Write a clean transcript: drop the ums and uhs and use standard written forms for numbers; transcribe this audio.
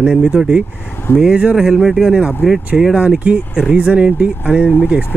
నేను మీతోటి మేజర్ హెల్మెట్గా నేను అప్గ్రేడ్ చేయడానికి రీజన్ ఏంటి అనేది మీకు ఎక్స్ప్లెయిన్.